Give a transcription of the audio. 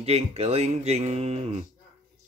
Jinkling jing.